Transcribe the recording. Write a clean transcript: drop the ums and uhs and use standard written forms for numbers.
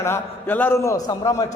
ಎಲ್ಲರೂ ಸಂಭ್ರಮ.